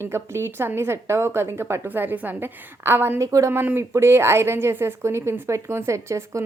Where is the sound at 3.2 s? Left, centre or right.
Right.